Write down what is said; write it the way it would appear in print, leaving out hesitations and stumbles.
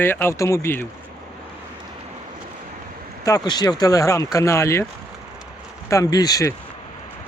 Автомобілів. Також є в телеграм-каналі. Там більше.